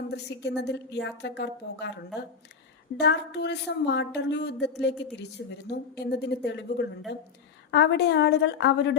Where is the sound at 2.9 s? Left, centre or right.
Left.